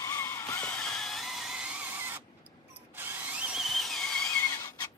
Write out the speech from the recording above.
(no speech)